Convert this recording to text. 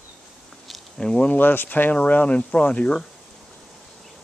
And one last pan around in front here.